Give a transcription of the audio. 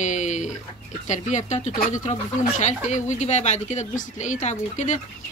التربية بتاعته، تقعدي تربي فيه ومش عارفه إيه، ويجي بقى بعد كده تبص تلاقيه تعب وكده.